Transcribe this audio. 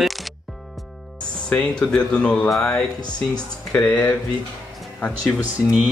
Senta o dedo no like, se inscreve, ativa o sininho.